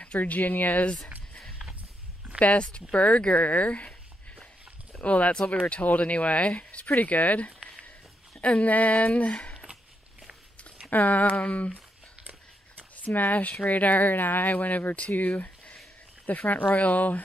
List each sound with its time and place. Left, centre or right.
0.0 s speech: left
2.4 s speech: left
5.0 s speech: left
10.9 s speech: left
12.9 s speech: left
15.3 s a sound: left
16.3 s speech: left